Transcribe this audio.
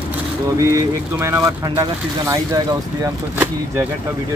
तो अभी 1-2 महीना बाद ठंडा का सीज़न आ ही जाएगा, उसलिए हम सोचे कि जैकेट का वीडियो।